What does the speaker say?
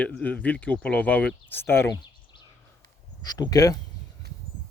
Wilki upolowały starą sztukę.